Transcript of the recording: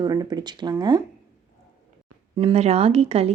உருண்டை பிடிச்சிக்கலாங்க. நம்ம ராகி களி.